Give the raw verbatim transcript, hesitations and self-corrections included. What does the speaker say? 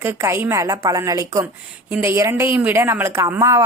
கை மேல பலனளிக்கும். இந்த இரண்டையும் விட நம்மளுக்கு அம்மாவா.